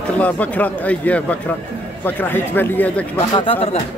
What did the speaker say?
الله بكره، اييه بكره بكره، حيت بان لي هذاك.